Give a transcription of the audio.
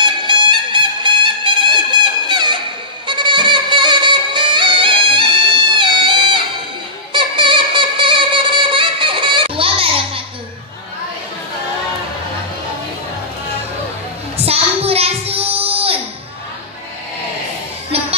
Wabarakatuh. Sampurasun.